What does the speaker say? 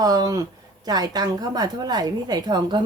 องจ่ายตังเข้ามาเท่าไหร่พี่สายทองก็